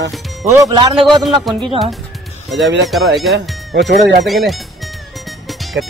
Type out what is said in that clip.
ओ बुलाने को तुम ना कौन की जो। मजा भी कर रहा है क्या? वो छोड़ो जाते के नहीं।